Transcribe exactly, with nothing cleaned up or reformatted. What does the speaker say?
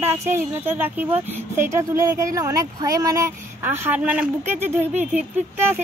আছে হিন্দমোটর রাখি বল, সেইটা তুলে রেখেছিল অনেক ভয়ে, মানে হাত মানে বুকের যে ধরবি ধিপিকটা।